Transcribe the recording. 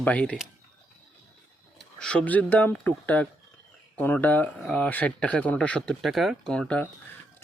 বাহিরে। সবজির দাম টুকটাক, কোনোটা 60 টাকা, কোনোটা 70 টাকা, কোনোটা।